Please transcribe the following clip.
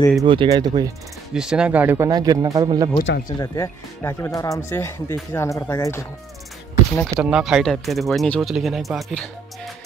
भी होती है गाइस देखो ये, जिससे ना गाड़ियों का ना गिरने का भी मतलब बहुत चांसेस रहते हैं। ताकि मतलब आराम से देख के जाना पड़ता है गाइस। देखो कितना खतरनाक हाई टाइप के, देखो भाई नीचे वो चले गए ना एक बार फिर।